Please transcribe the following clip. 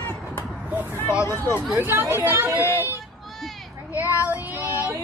Come on, 2-5, let's go, kid. Right here, Ali.